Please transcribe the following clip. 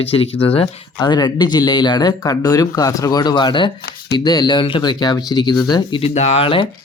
അത് രണ്ട് ജില്ലയിലാണ്, കണ്ണൂരും കാസർഗോഡുമാണ് ഇന്ന് യെല്ലോ അലർട്ട് പ്രഖ്യാപിച്ചിരിക്കുന്നത്. ഇനി നാളെ